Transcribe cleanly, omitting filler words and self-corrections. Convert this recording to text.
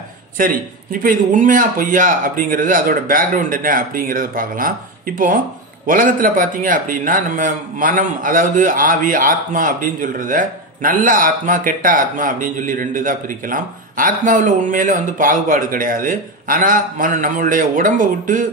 சரி, இப்போ இது உண்மையா பொய்யா அப்படிங்கிறது, அதோட பேக்ரவுண்ட் என்ன அப்படிங்கிறத பார்க்கலாம். இப்போ உலகத்தில் பார்த்தீங்க அப்படின்னா நம்ம மனம், அதாவது ஆவி, ஆத்மா அப்படின்னு சொல்றத நல்ல ஆத்மா, கெட்ட ஆத்மா அப்படின்னு சொல்லி ரெண்டு தான் பிரிக்கலாம். ஆத்மாவில் உண்மையில வந்து பாகுபாடு கிடையாது. ஆனால் நம்மளுடைய உடம்பை விட்டு